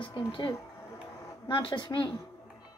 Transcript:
This game too. Not just me.